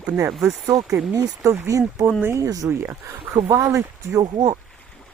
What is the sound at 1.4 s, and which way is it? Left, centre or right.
Speech, right.